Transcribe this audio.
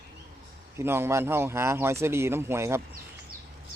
พี่น้องบ้านเฮาหาหอยเชอรี่น้ำห่วยครับ